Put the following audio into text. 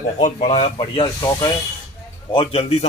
बहुत बड़ा बढ़िया स्टॉक है, बहुत जल्दी।